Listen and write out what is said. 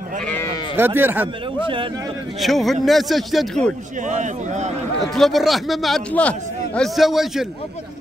غادي يرحم. شوف الناس اش تقول، اطلب الرحمة مع الله عز وجل.